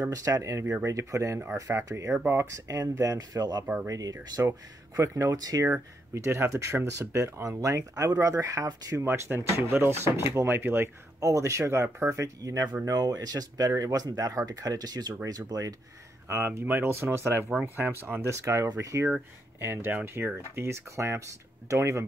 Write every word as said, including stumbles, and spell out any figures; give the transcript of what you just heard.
Thermostat, and we are ready to put in our factory airbox and then fill up our radiator. So quick notes here, we did have to trim this a bit on length. I would rather have too much than too little. Some people might be like, oh, well, they should have got it perfect. You never know. It's just better. It wasn't that hard to cut it. Just use a razor blade. Um, you might also notice that I have worm clamps on this guy over here and down here. These clamps don't even